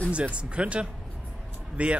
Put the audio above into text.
umsetzen könnte. Wer